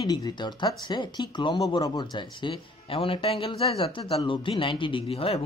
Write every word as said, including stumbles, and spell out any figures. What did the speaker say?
ডিগ্রিতে, অর্থাৎ সে ঠিক লম্ব বরাবর যায়, সে এমন একটা অ্যাঙ্গেলে যায় যাতে তার লব্ধি নাইনটি ডিগ্রি হয় এবং।